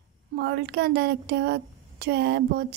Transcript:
Mould के अंदर रखते वक्त जो है बहुत।